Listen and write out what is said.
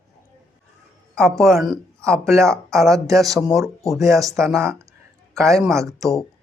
आपण आपल्या आराध्यासमोर उभे असताना काय मागतो?